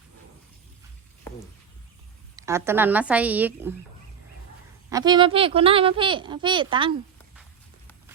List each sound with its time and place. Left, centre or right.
2.3 s speech: centre
4.9 s a child's voice: centre